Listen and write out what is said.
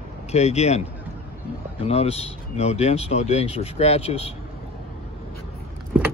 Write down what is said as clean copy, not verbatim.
Okay, again, you'll notice no dents, no dings or scratches.